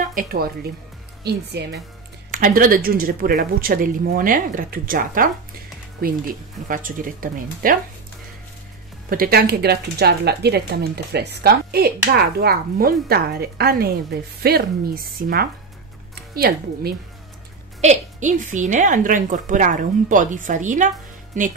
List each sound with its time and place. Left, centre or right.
0.0 s speech: right
2.3 s speech: right
9.1 s speech: right
17.7 s speech: right